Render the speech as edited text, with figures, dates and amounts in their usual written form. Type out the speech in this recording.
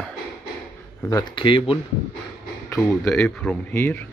That cable to the EPROM here.